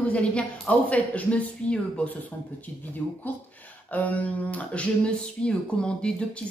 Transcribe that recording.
Vous allez bien. Ah, au fait, je me suis, bon, ce sera une petite vidéo courte. Je me suis commandé deux petits